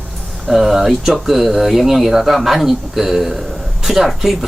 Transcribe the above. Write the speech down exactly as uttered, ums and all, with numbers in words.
어, 이쪽 그 영역에다가 많은 그 투자를 투입.